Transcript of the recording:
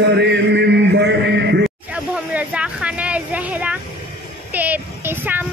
अब हम रज़ा खाना ज़हरा ते।